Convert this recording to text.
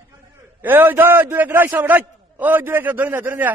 এ ওই দূরে রাই সামনে ওই দূরে ধরে না ধরে না।